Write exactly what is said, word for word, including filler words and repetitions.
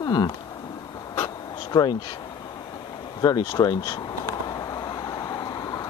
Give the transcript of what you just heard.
Hmm. Strange. Very strange.